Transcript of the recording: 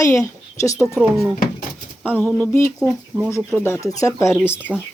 Чистокровну англонубійку можу продати. Це первістка.